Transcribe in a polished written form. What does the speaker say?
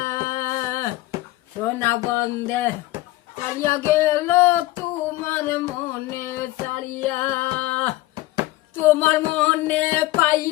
সোনা বন্দে ছাড়িয়া গেল তোমার মনে ছাড়িয়া, তোমার মনে পাই।